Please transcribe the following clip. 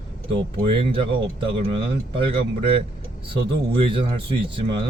또 보행자가 없다 그러면은 빨간불에서도 우회전 할 수 있지만.